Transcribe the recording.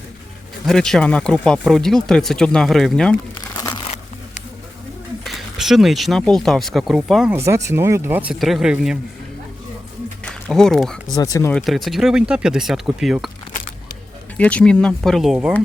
Гречана крупа Проділ 31 гривня. Пшенична полтавська крупа за ціною 23 гривні. Горох за ціною 30 гривень та 50 копійок. Ячмінна перлова.